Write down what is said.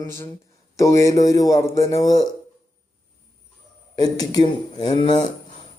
Pension തുകയിൽ ഒരു വർധനവ് എത്തിക്കും എന്ന്.